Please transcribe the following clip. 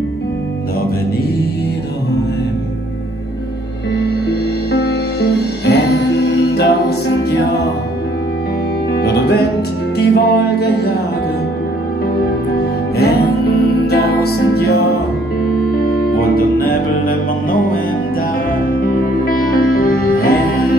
Da bin ich daheim. In 1000 Jahren wird der Wind die Wolke jagen. In 1000 Jahren wohnt der Nebel immer noch im Tal. In